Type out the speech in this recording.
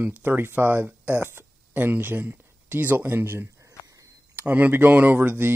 35F engine, diesel engine. I'm going to be going over the